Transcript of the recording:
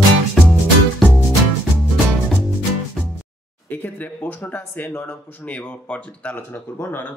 এক্ষেত্রে প্রশ্নটা আছে 9 নং প্রশ্ন নিয়ে এবং পর্যায়টাতে আলোচনা করব। 9 নং।